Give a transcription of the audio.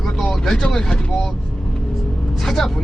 그것도 열정을 가지고 찾아보는.